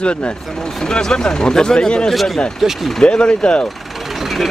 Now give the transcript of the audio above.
Nezvedne. To nezvedne. On to stejně nezvedne. Těžký. Kde je velitel?